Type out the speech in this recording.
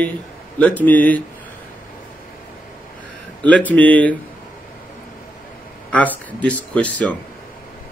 Let me ask this question.